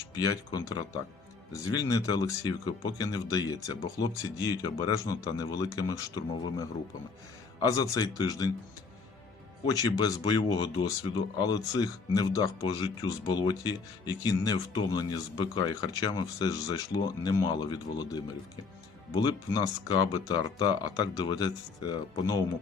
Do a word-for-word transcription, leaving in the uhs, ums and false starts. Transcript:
П'ять контратак. Звільнити Олексіївку поки не вдається, бо хлопці діють обережно та невеликими штурмовими групами. А за цей тиждень, хоч і без бойового досвіду, але цих невдах по життю з болоті, які не втомлені з Б К і харчами, все ж зайшло немало від Володимирівки. Були б в нас каби та арта, а так доведеться по-новому.